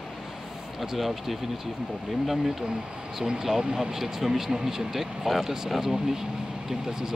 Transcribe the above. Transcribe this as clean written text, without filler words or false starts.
Also da habe ich definitiv ein Problem damit und so einen Glauben habe ich jetzt für mich noch nicht entdeckt, brauche das also auch nicht. Ich denke, das ist